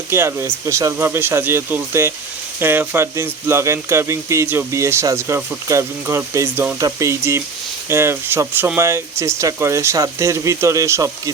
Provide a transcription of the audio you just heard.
আরও স্পেশালভাবে সাজিয়ে তুলতে Fardin's blog and carving page ও বিয়ের সাজঘর ফুড কার্ভিং ঘর পেজ দোনোটা পেজই সবসময় চেষ্টা করে সাধ্যের ভিতরে সব।